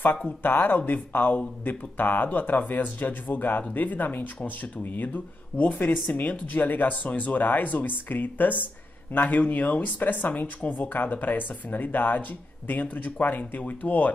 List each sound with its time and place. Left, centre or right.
0.0 s speech: left